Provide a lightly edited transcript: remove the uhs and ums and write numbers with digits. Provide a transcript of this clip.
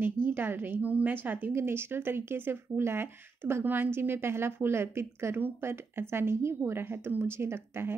नहीं डाल रही हूँ। मैं चाहती हूँ कि नेचुरल तरीके से फूल आए तो भगवान जी मैं पहला फूल अर्पित करूँ, पर ऐसा नहीं हो रहा है। तो मुझे लगता है।